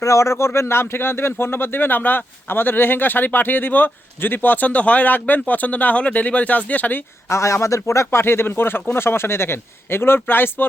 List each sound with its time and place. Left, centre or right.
0.0 s speech: left
7.3 s speech: left
8.2 s speech: left